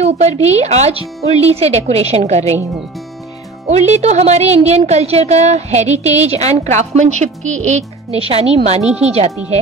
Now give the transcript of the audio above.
ऊपर भी आज उर्ली से डेकोरेशन कर रही हूँ। उर्ली तो हमारे इंडियन कल्चर का heritage and craftsmanship की एक निशानी मानी ही जाती है।